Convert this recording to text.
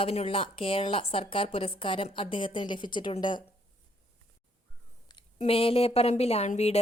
നുള്ള കേരള സർക്കാർ പുരസ്കാരം അദ്ദേഹത്തിന് ലഭിച്ചിട്ടുണ്ട്. മേലേപ്പറമ്പിലാൺവീട്.